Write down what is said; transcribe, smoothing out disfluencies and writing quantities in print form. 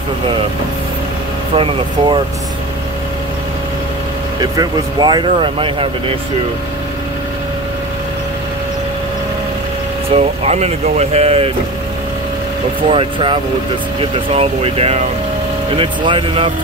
Of the front of the forks. If it was wider, I might have an issue. So I'm gonna go ahead before I travel with this, get this all the way down. And it's light enough.